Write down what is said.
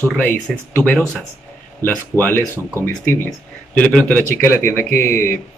Sus raíces tuberosas, las cuales son comestibles. Yo le pregunté a la chica de la tienda que